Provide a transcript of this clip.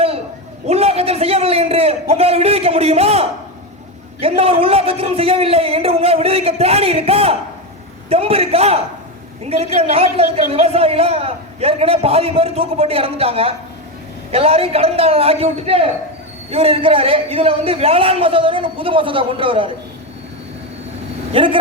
உள்நோக்கத்தில் செய்யவில்லை என்று உங்களால் விடுவிக்க முடியுமா? எந்த ஒரு உள்நோக்கத்திலும் செய்யவில்லை என்று உங்களால் விடுவிக்க திராணி இருக்கா? தெம்பு இருக்கா? இங்க இருக்கிற நாட்டில் இருக்கிற விவசாயிலாம் ஏற்கனவே பாதி பேர் தூக்கு போட்டு இறந்துட்டாங்க. எல்லாரையும் கடன்காரன் ஆக்கி விட்டுட்டு இவர் இருக்கிறாரு. இதுல வந்து வேளாண் மசோதான்னு புது மசோதா கொண்டு வர்றாரு. இருக்கிற.